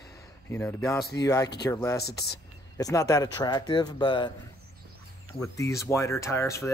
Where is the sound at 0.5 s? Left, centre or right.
Centre.